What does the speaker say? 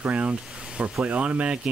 Background or play automatic.